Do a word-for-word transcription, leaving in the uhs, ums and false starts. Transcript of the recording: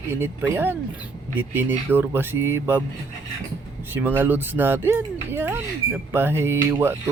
Init pa yan. Ditinidor pa si Bob, si mga lods natin. Yan, napahiwa.